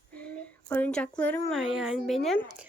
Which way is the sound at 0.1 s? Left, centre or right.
Centre.